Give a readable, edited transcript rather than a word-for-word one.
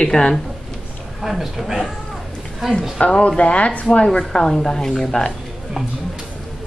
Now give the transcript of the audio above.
Again. Hi, Mr. Man. Hi, Mr. Oh, that's why we're crawling behind your butt. Mm-hmm.